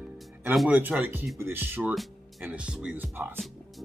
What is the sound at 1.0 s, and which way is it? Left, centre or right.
Speech, right.